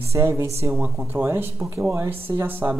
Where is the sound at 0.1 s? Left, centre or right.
Right.